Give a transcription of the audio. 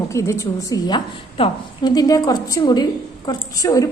നോക്കി ഇത് ചൂസ് ചെയ്യുക കേട്ടോ. ഇതിന്റെ കുറച്ചും കൂടി കുറച്ച് ഒരു